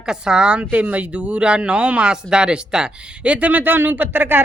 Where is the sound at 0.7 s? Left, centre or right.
Right.